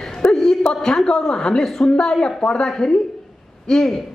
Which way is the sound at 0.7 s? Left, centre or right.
Centre.